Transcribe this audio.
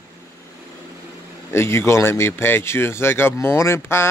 Are you gonna let me pet you and say good morning, Pie?